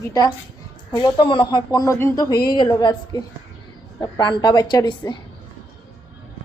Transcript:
এটা হইলো তো মনে হয় 15 দিন তো হয়েই গেল আজকে, প্রাণটা বাচ্চা দিছে।